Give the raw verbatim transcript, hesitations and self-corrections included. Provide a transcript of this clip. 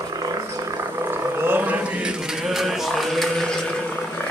Doamne miluiește!